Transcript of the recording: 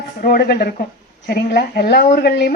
ரோடுகள் இருக்கும், சரிங்களா? எல்லா ஊர்கள்லயுமே.